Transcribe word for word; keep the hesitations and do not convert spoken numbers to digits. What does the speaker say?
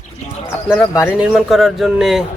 আপনারা বাড়ি নির্মাণ করার জন্যে।